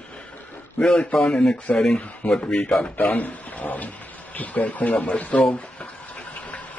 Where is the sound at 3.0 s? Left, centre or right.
Left.